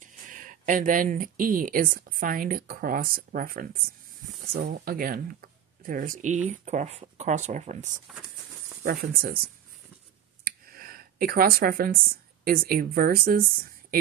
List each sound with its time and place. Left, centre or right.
0.0 s speech: right
10.4 s a sound: right
12.4 s speech: right